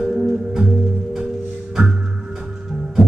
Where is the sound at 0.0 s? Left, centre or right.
Centre.